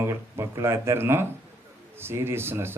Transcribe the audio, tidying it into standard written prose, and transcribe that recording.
ಮಕ್ಕಳ ಇದ್ದರೂ ಸೀರಿಯಸ್ನೆಸ್.